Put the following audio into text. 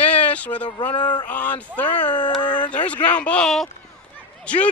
With a runner on third. There's a ground ball.